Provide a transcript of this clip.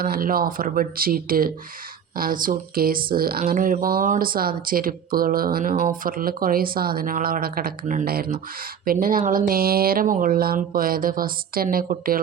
നല്ല offer, bedsheet, suit case, അങ്ങനെ ഒരുപാട് സാധനം, ചെരുപ്പുകൾ, അങ്ങനെ ഓഫറിൽ കുറേ സാധനങ്ങൾ അവിടെ കിടക്കുന്നുണ്ടായിരുന്നു. പിന്നെ ഞങ്ങൾ നേരെ മുകളിലാണ് പോയത്. ഫസ്റ്റ് തന്നെ കുട്ടികൾ.